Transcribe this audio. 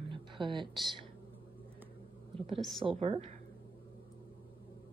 I'm gonna put a little bit of silver.